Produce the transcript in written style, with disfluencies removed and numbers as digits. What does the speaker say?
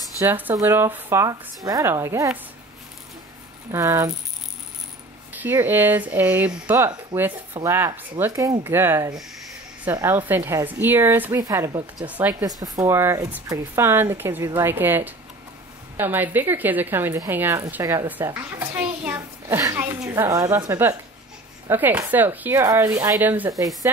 Just a little fox rattle, I guess. Here is a book with flaps, looking good. So elephant has ears. We've had a book just like this before. It's pretty fun. The kids really like it. So my bigger kids are coming to hang out and check out the stuff. I have tiny help. Uh-oh, I lost my book. Okay, so here are the items that they sent.